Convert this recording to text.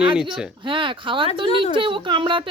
নিচ্ছে। হ্যাঁ, খাবার তো নিচ্ছে, ও কামড়াতে।